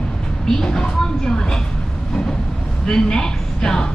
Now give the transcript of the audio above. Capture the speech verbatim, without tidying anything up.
備後本庄です。 The next stop.